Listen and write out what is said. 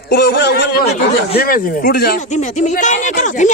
ઉભો ઉભો ઉભો, ધીમે ધીમે. તૂટ જા. ધીમે ધીમે, કાંઈ નહીં કરો, ધીમે.